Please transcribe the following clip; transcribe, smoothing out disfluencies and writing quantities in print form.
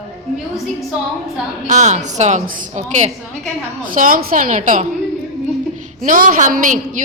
Music songs. ആ, songs. Okay, songs ആണ് കേട്ടോ. No humming.